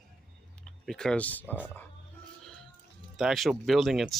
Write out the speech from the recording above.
Because the actual building